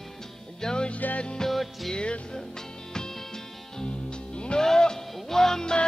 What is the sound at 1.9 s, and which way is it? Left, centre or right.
Music, left.